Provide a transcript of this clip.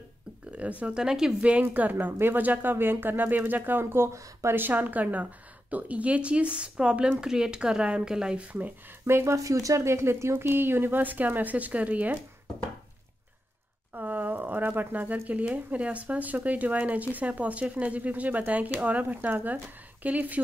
ऐसा होता है ना कि व्यंग करना, बेवजह का व्यंग करना, बेवजह का उनको परेशान करना, तो ये चीज़ प्रॉब्लम क्रिएट कर रहा है उनके लाइफ में। मैं एक बार फ्यूचर देख लेती हूँ कि यूनिवर्स क्या मैसेज कर रही है औरा भटनागर के लिए। मेरे आसपास जो कोई डिवाइन एनर्जीज हैं, पॉजिटिव एनर्जी भी मुझे बताएं कि औरा भटनागर के लिए।